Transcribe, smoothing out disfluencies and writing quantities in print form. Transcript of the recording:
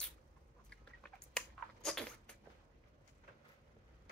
(no speech)